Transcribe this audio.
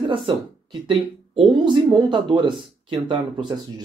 Consideração que tem 11 montadoras que entraram no processo de